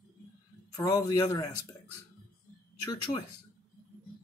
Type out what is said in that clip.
For all the other aspects. It's your choice.